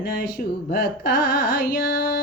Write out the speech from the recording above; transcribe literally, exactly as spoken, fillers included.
ಶುಭಕಾಯ.